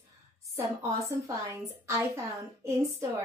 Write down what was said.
Some awesome finds I found in store.